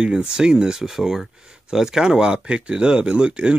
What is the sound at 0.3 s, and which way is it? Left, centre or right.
Speech, centre.